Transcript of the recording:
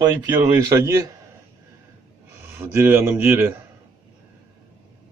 Мои первые шаги в деревянном деле.